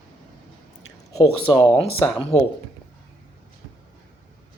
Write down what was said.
6236